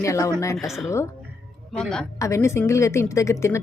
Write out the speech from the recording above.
ఎలా ఉన్నాయంటే అసలు. అవన్నీ సింగిల్గా అయితే ఇంటి దగ్గర తిన్న.